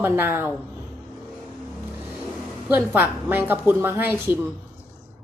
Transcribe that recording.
มะนาว เพื่อนฝากแมงกะพรุนมาให้ชิม